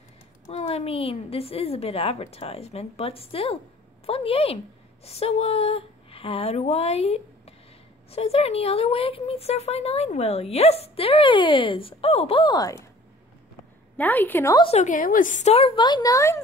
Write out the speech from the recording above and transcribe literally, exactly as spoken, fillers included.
Well, I mean, this is a bit of advertisement, but still, fun game. So, uh, how do I... So is there any other way I can meet Starfy nine? Well, yes, there is! Oh, boy! Now you can also get with Starfy nine.